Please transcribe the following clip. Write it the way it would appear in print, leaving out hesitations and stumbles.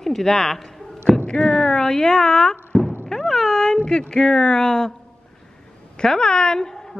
You can do that. Good girl, yeah. Come on, good girl. Come on.